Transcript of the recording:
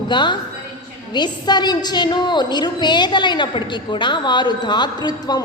విస్తరించెను. నిరుపేదలైనప్పటికీ కూడా వారు దాతృత్వం.